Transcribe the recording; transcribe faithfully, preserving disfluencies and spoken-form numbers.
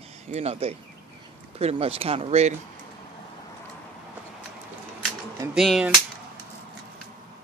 You know, they pretty much kinda ready. And then